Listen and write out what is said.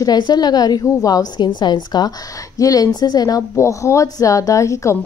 Moisturiser लगा रही हूँ वाव स्किन साइंस का। ये लेंसेज है ना बहुत ज़्यादा ही।